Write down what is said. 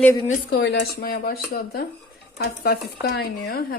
Muhallebimiz koyulaşmaya başladı. Hafif hafif kaynıyor.